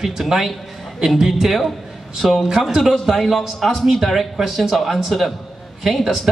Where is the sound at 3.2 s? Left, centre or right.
Centre.